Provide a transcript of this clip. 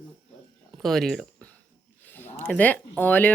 കോരിയിടും. ഇത് ഓല.